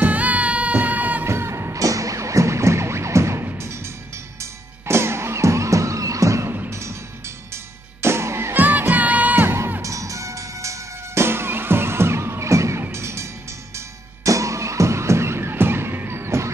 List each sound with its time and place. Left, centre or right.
0.0 s music: right
1.2 s music: right
8.5 s music: right
9.8 s music: right
13.7 s music: right